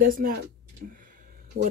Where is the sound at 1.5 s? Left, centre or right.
Right.